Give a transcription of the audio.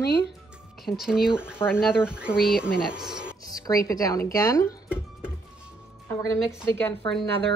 Continue for another 3 minutes. Scrape it down again. And we're gonna mix it again for another